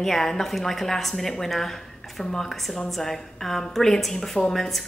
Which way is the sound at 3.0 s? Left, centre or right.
Centre.